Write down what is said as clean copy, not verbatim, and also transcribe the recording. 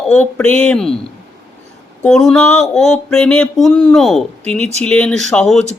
ও প্রেম, করুণা ও প্রেমে পূর্ণ। তিনি ছিলেন সহজ।